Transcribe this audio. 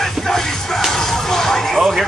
Oh, here